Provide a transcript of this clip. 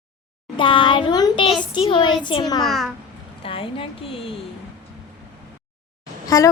দারুণ টেস্টি হয়েছে মা। তাই নাকি? হ্যালো।